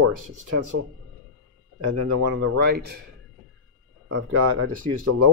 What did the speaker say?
Course, it's Tencel. And then the one on the right, I just used a lower